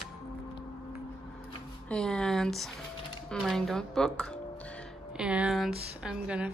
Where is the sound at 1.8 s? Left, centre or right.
Centre.